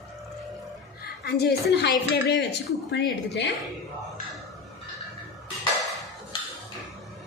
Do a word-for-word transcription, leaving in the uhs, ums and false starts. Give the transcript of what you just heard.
அஞ்சு whistle high ஃப்ளேம்லேயே வச்சு குக் பண்ணி எடுத்துட்டேன்.